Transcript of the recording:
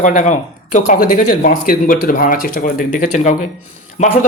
করে না কেন? কেউ কাউকে দেখেছেন বাঁশকে এরকম করতে ভাঙার চেষ্টা করে দেখেছেন কাউকে? বাঁশ তো।